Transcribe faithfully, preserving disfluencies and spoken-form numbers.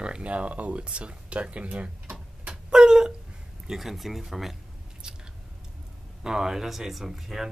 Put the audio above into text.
Right now, oh, it's so dark in here. You couldn't see me for a minute. Oh, I just ate some candy.